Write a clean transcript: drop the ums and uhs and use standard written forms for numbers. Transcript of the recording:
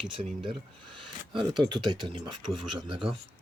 Cylinder, ale to tutaj to nie ma wpływu żadnego.